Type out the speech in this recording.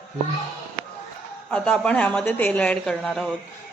आता आपण ह्यामध्ये तेल ॲड करणार आहोत.